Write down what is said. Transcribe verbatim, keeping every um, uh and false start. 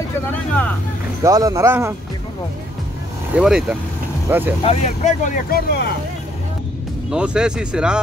Naranja. Ya la naranja. Qué bonita. Gracias. El fresco, diez Córdoba. No sé si será.